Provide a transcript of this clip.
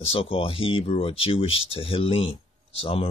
The so-called Hebrew or Jewish Tehillim. So I'm going